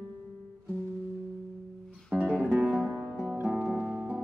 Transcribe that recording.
(no speech)